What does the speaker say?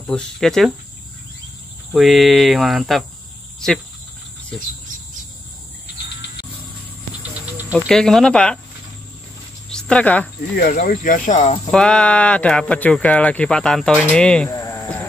Bus. Ya, Cil. Wih, mantap. Sip. Sip. Oke, gimana Pak? Strike ah? Iya, tapi biasa. Wah, dapat juga lagi Pak Tanto ini.